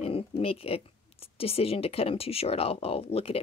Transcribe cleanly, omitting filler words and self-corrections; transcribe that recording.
and make a decision to cut them too short, I'll look at it.